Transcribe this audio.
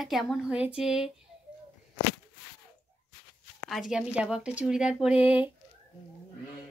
কেমন হয়েছে? আজকে আমি যাবো একটা চুড়িদার পরে।